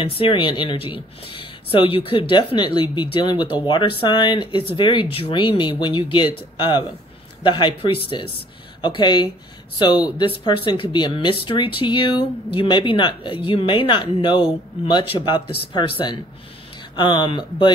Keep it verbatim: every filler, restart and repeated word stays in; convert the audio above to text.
Cancerian energy. So you could definitely be dealing with a water sign. It's very dreamy when you get uh, the High Priestess. Okay, so this person could be a mystery to you. You may be not, you may not know much about this person, um, but.